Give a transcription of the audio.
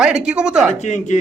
ভাই, এটা কি কবুতর? কিং।